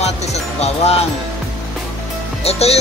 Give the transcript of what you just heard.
Kamatis at bawang. Ito.